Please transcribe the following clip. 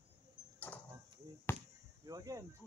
You again.